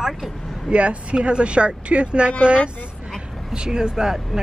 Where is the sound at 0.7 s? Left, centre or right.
Right.